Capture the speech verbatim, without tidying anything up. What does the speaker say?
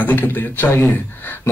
ಅದಕ್ಕಿಂತ ಹೆಚ್ಚಾಗಿ.